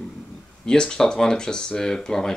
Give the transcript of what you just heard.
Jest kształtowany przez planowanie.